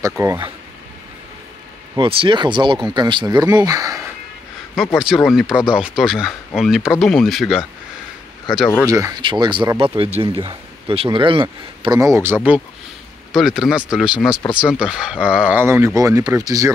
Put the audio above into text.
Такого. Вот, съехал, залог он, конечно, вернул. Но квартиру он не продал тоже. Он не продумал нифига. Хотя вроде человек зарабатывает деньги. То есть он реально про налог забыл. То ли 13, то ли 18%. А она у них была не приватизирована.